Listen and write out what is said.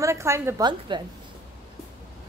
Gonna climb the bunk bed.